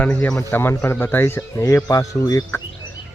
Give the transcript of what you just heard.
છે, તમને પણ બતાવીશ. અને એ પાછું એક.